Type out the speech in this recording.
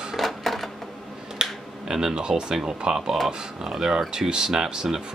And then the whole thing will pop off. There are two snaps in the